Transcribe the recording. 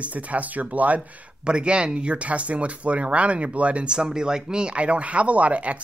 To test your blood. But again, you're testing what's floating around in your blood. And somebody like me, I don't have a lot of